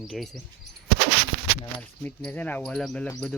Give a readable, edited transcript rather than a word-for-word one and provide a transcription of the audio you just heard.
કહે છે. અને અમારે સ્મિતને છે ને આવું અલગ અલગ બધું.